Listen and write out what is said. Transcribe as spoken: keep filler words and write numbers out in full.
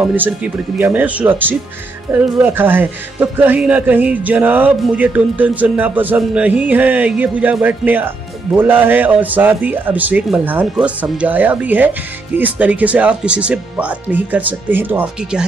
Nomination की प्रक्रिया में सुरक्षित रखा है। तो कहीं ना कहीं जनाब मुझे टुनटुन सुनना पसंद नहीं है, ये पूजा भट्ट ने बोला है और साथ ही अभिषेक मल्हान को समझाया भी है कि इस तरीके से आप किसी से बात नहीं कर सकते हैं, तो आपकी क्या है।